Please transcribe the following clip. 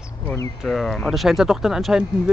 Und Aber da scheint es ja doch dann anscheinend ein